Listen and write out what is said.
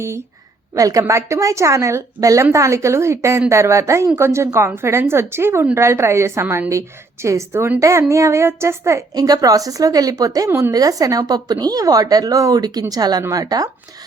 Welcome back to my channel. బెల్లం తాలికలు hit అయిన తర్వాత ఇంకొంచెం కాన్ఫిడెన్స్ వచ్చి ఉండ్రాలు ట్రై చేసామండి. చేస్తూ ఉంటే అన్నీ అవే వచ్చేస్తాయి. ఇంకా ప్రాసెస్లోకి వెళ్ళిపోతే ముందుగా శనగపప్పుని వాటర్లో ఉడికించాలన్నమాట.